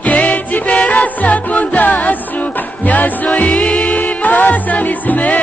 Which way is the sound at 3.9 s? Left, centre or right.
Left.